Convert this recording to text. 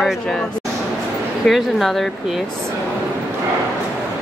Gorgeous. Here's another piece.